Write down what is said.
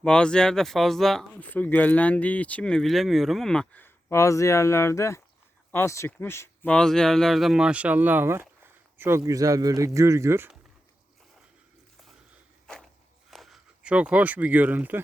Bazı yerde fazla su göllendiği için mi bilemiyorum ama bazı yerlerde az çıkmış. Bazı yerlerde maşallah var. Çok güzel böyle gür gür. Çok hoş bir görüntü.